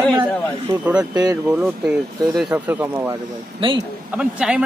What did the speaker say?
तू थोड़ा तेज बोलो, तेज, तेरे सबसे कम आवाज है भाई। नहीं, अपन चाय।